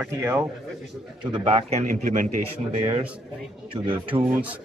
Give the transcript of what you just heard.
RTL to the back-end implementation layers, to the tools.